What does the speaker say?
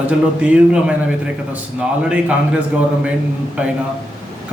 ప్రజల్లో తీవ్రమైన వ్యతిరేకత వస్తుంది. ఆల్రెడీ కాంగ్రెస్ గవర్నమెంట్ పైన.